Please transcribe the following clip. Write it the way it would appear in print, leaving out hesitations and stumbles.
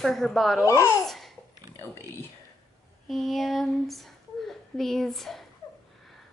For her bottles. I know, baby. And these.